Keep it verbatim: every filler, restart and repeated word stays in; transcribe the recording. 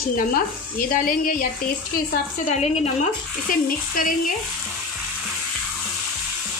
नमक ये डालेंगे या टेस्ट के हिसाब से डालेंगे नमक। इसे मिक्स करेंगे।